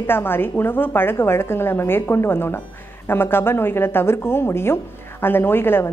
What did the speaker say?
ஏற்ற மாதிரி உணவு பழக்க வழக்கங்களை நம்ம மேற்கொண்டு வந்தோம்னா நம்ம கப நோய்களை தவிர்க்கவும் முடியும். அந்த நோய்களை.